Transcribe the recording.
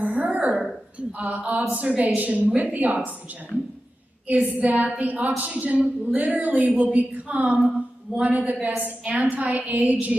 Her observation with the Oxygen is that the Oxygen literally will become one of the best anti-aging.